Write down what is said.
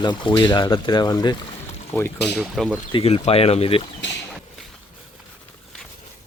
எல்லாம் போயில இடத்துல வந்து போய்கொண்டிருக்கிறோம். ஒரு திகில் பயணம் இது.